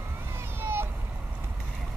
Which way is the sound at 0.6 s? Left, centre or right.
Right.